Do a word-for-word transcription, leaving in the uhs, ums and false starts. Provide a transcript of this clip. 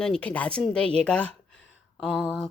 이렇게 낮은데 얘가 어.